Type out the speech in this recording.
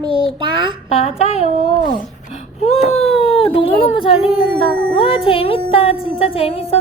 맞아요. 우와, 너무너무 잘 읽는다. 와, 재밌다. 진짜 재밌었어.